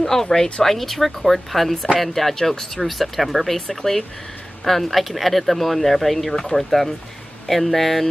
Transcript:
All right, so I need to record puns and dad jokes through September, basically. I can edit them while I'm there, but I need to record them. And then